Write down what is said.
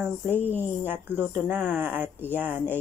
Playing at luto na at yan.